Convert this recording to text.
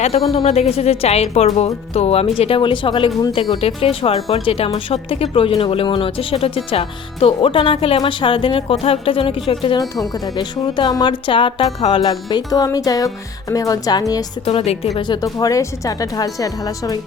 এতক্ষণ তোমরা দেখেছো যে চায়ের পর্ব। তো আমি যেটা বলি, সকালে ঘুম থেকে উঠে ফ্রেশ হওয়ার পর যেটা আমার সব থেকে প্রয়োজনীয় বলে মনে হচ্ছে সেটা হচ্ছে চা। তো ওটা না খেলে আমার সারাদিনের কোথাও একটা যেন কিছু একটা যেন থমকে থাকে। শুরুতে আমার চাটা খাওয়া লাগবেই। তো আমি যাই হোক, আমি এখন চা নিয়ে এসেছি, তোমরা দেখতেই পাচ্ছ। তো ঘরে এসে চাটা ঢালছি, আর ঢালার সময়।